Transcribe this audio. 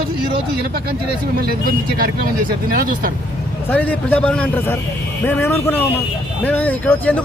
ఈ రోజు ఇనప కంచెలేసి మిమ్మల్ని నిర్బంధించే కార్యక్రమం చేశారు, దీన్ని ఎలా చూస్తారు? సార్, ఇది ప్రజాపాలన అంటారు సార్. మేము ఏమనుకున్నామమ్మా, మేము ఇక్కడ వచ్చి ఎందుకు?